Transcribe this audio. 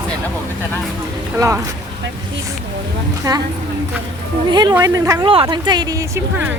เสร็จแล้วผมก็จะนั่ง หรอ ไปพี่โบเลยว่า ฮะให้100ทั้งหล่อทั้งใจดีชิบหาย